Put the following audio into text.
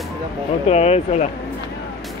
Otra vez, hola.